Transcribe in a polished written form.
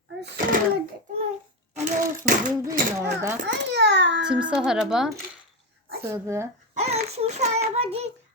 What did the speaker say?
Sığmadı değil mi? Ama olsun, durdu yine orada. Hayır. Timsah araba sığdı. Evet, timsah araba değil.